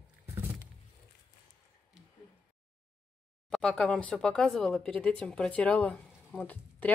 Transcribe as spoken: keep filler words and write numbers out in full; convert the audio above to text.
Пока вам все показывала, перед этим протирала вот тряпкой.